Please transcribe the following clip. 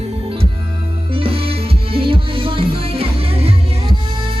ย้อนฟอนซอยกันเด้อค่ะเด้อ